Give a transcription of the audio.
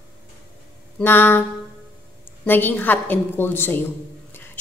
Na naging hot and cold sa'yo.